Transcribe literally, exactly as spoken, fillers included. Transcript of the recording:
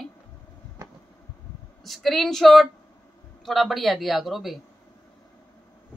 Screenshot थोड़ा बढ़िया दिया करो बे।